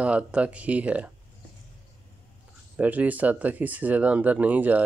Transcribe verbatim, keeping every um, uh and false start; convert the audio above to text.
हद तक ही है, बैटरी इस हद तक, इससे ज़्यादा अंदर नहीं जा।